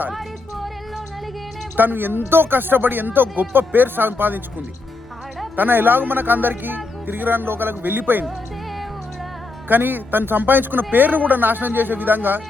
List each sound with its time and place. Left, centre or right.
1.7 s speech: right
5.5 s speech: right
9.6 s a man's voice: right